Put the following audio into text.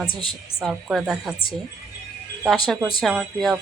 মাঝে সার্ভ করে দেখাচ্ছি। তো আশা করছি আমার প্রিয়।